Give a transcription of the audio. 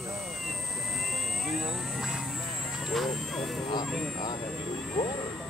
Well, I have water.